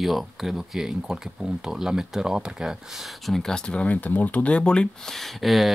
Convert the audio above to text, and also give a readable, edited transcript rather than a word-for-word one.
Io credo che in qualche punto la metterò perché sono incastri veramente molto deboli.